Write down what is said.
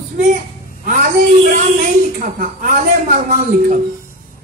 उसमें आले इमरान नहीं लिखा था, आले मरवान लिखा था।